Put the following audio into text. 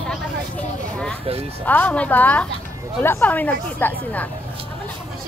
Ah, mo ba? Wala pa kami nagkita sina.